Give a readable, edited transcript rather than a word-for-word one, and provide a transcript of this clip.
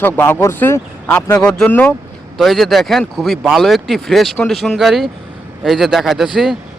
ভাও করছি আপনাদের জন্য। তো এই যে দেখেন, খুবই ভালো একটি ফ্রেশ কন্ডিশন গাড়ি, এই যে দেখাইতেছি।